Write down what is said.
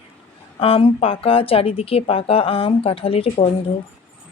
আম পাকা, চারিদিকে পাকা আম কাঁঠালের গন্ধ।